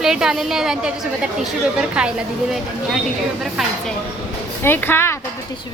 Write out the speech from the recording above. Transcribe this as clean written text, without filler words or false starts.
Plate आलेले आहेत आणि त्याच्यासोबत टिश्यू पेपर खायला दिलेला आहे त्यांनी. हा टिश्यू पेपर खायचा आहे. हे खा आता तू टिश्यू.